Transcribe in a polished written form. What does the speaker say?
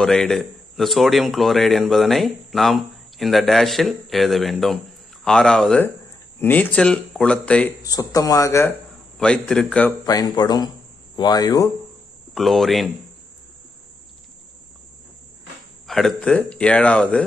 Chloride. இந்த sodium chloride என்பதனை நாம் இந்த டேஷில் எழுத வேண்டும். ஆறாவது, நீச்சல் குளத்தை சுத்தமாக வைத்திருக்க பயன்படும் வாயு குளோரின். அடுத்து ஏழாவது,